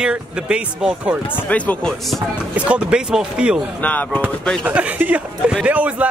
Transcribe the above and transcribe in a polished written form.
Here, the baseball courts. Baseball courts. It's called the baseball field. Nah, bro, it's baseball. Yeah. They always laugh.